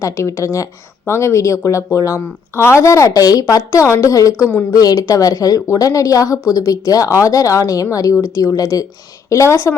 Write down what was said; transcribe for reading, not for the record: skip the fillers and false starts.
தட்டி விட்டுருங்க. வாங்க வீடியோக்குள்ளே போகலாம். ஆதார் அட்டையை 10 ஆண்டுகளுக்கு முன்பு எடுத்தவர்கள் உடனடியாக புதுப்பிக்க ஆதார் ஆணையம் அறிவுறுத்தியுள்ளது. இலவச.